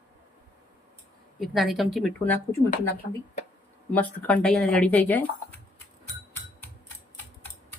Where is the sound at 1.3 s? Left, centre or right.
Centre.